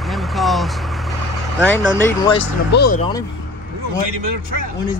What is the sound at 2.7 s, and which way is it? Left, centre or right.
Speech, left.